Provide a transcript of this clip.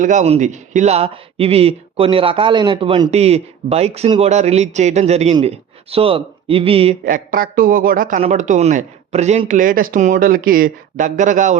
గా ఉంది. ఇలా ఇవి కొన్ని రకాలైనటువంటి బైక్స్ని కూడా రిలీజ్ చేయడం జరిగింది. సో ఇవి అట్రాక్టివ్గా కూడా కనబడుతూ ఉన్నాయి. ప్రజెంట్ లేటెస్ట్ మోడల్కి దగ్గరగా.